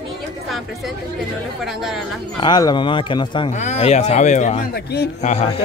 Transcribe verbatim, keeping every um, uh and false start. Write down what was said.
Niños que estaban presentes, que no le fueran a dar a las mamás. Ah, la mamá que no están. Ah, ella sabe, va. Aquí. Ajá.